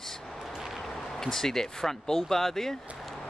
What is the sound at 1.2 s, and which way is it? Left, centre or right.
Speech, centre.